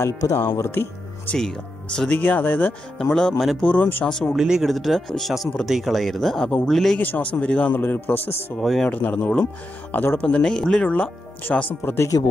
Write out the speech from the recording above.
40 ആവർത്തി ചെയ്യുക. ശ്രദ്ധിക്കുക, അതായത് നമ്മൾ മനഃപൂർവ്വം ശ്വാസം ഉള്ളിലേക്ക് എടുത്തിട്ട് ശ്വാസം പുറത്തേക്ക് കളയരുത്. അപ്പോൾ ഉള്ളിലേക്ക് ശ്വാസം വരിക എന്നുള്ളൊരു പ്രോസസ്സ് സ്വാഭാവികമായിട്ട് നടന്നുകൊള്ളും. അതോടൊപ്പം തന്നെ ഉള്ളിലുള്ള ശ്വാസം പുറത്തേക്ക്.